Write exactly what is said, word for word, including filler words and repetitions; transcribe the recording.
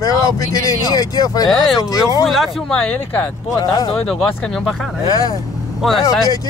Meu é o pequenininho aqui, eu falei, nossa, é, eu, eu fui lá filmar ele, cara. Pô, tá doido, eu gosto de caminhão pra caralho. É. Pô, é, eu vi aqui.